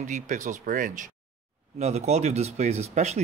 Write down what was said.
pixels per inch. Now the quality of display is especially